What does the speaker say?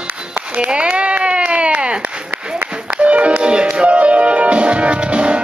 Yeah. There you go.